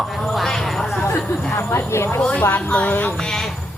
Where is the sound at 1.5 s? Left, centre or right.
Left.